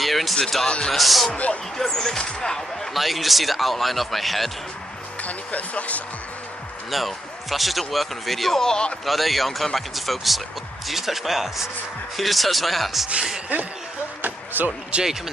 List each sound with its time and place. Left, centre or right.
0.0 s speech: centre
0.7 s a man's voice: left
0.9 s speech: centre
1.3 s a man's voice: left
1.8 s speech: centre
2.9 s speech: centre
5.2 s speech: left
6.9 s speech: centre
8.6 s a man's voice: left
9.0 s speech: centre
14.2 s a sound: right
14.9 s speech: right